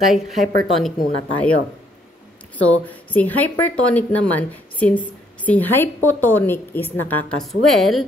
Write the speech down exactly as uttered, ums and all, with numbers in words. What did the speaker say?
Kay hypertonic muna tayo. So, si hypertonic naman, since si hypotonic is nakakaswell,